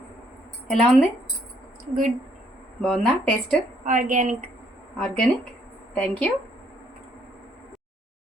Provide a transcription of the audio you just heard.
ఎలా ఉంది? గుడ్. బాగుందా taste? Organic. Organic. Thank you.